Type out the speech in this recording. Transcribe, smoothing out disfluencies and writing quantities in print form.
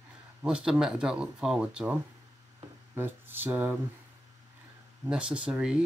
I must admit I don't look forward to them, but necessary